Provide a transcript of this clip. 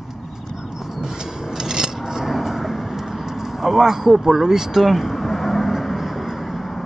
Abajo, por lo visto.